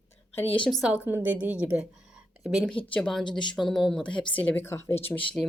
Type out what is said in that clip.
Hani Yeşim Salkım'ın dediği gibi benim hiç yabancı düşmanım olmadı. Hepsiyle bir kahve içmişliğim.